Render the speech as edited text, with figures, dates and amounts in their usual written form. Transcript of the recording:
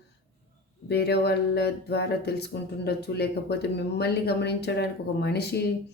వేరే వాళ్ళ ద్వారా తెలుసుకుంటుండొచ్చు, లేకపోతే మిమ్మల్ని గమనించడానికి ఒక మనిషి.